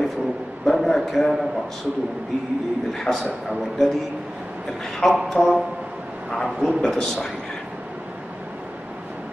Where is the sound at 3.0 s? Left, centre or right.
Centre.